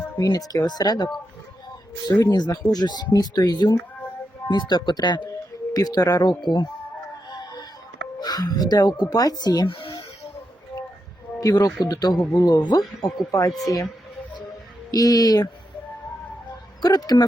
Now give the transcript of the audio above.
Вінницький осередок. Сьогодні знаходжусь місто Ізюм, місто, котре півтора року в деокупації, півроку до того було в окупації. І короткими